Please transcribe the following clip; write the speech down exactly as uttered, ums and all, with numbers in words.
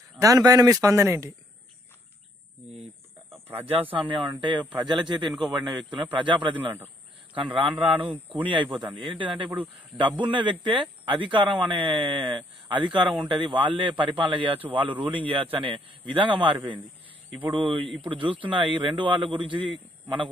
దానిపైన మీ స్పందన ఏంటి? ఈ ప్రజాస్వామ్యం అంటే ప్రజల చేత ఎన్నుకోబడిన వ్యక్తులనే ప్రజాప్రతినిధులు అంటారు. కానీ రాను రాను కూని అయిపోతుంది. ఏంటంటే ఇప్పుడు డబ్బున్న వ్యక్తే అధికారం అనే అధికారం ఉంటుంది, వాళ్ళే పరిపాలన చేయొచ్చు, వాళ్ళు రూలింగ్ చేయొచ్చు అనే విధంగా మారిపోయింది. ఇప్పుడు ఇప్పుడు చూస్తున్న ఈ రెండు వాళ్ళ గురించి మనకు.